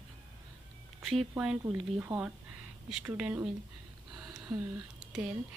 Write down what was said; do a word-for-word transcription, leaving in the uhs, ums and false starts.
Three point will be what? Student will hmm, tell.